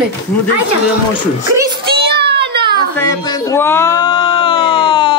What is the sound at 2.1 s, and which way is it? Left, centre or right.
Child singing, right.